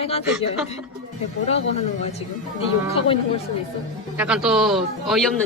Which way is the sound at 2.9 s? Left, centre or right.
Left.